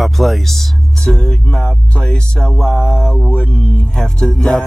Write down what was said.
My place. Took my place so I wouldn't have to die.